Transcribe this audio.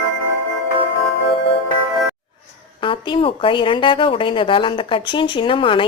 அதிமுக இரண்டாக உடைந்ததால் அந்த கட்சியின் சின்னமான